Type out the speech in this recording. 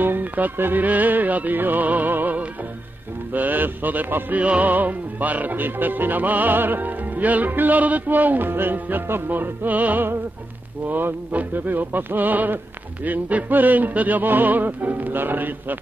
Nunca te diré adiós. Un beso de pasión partiste sin amar y el claro de tu ausencia tan mortal. Cuando te veo pasar, indiferente de amor, la risa.